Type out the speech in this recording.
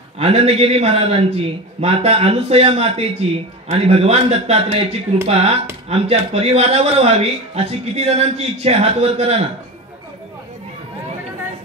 आनंदगिरी महाराजांची, माता अनुसया मातेची आणि भगवान दत्तात्रयाची कृपा आमच्या परिवारावर व्हावी अशी किती जणांची इच्छा आहे? हात वर करा ना.